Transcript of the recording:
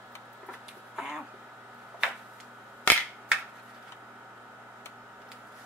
Ow.